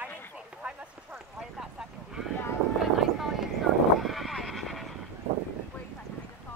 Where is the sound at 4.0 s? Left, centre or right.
Centre.